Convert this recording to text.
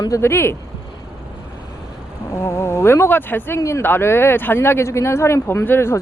남자들이 외모가 잘생긴 나를 잔인하게 죽이는 살인 범죄를.